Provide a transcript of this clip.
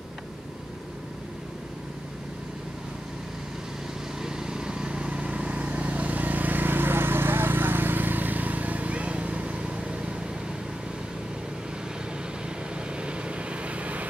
(no speech)